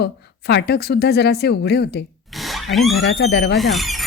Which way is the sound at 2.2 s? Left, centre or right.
Centre.